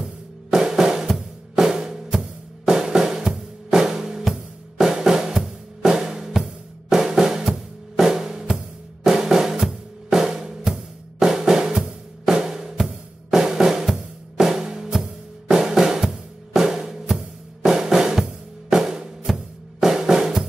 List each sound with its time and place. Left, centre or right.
0.0 s drum kit: centre
4.2 s drum: centre